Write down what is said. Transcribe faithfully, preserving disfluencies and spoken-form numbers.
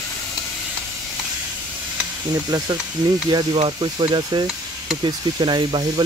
मैंने प्लास्टर नहीं किया दीवार को इस वजह से क्योंकि इसकी चनाई बाहर वाली।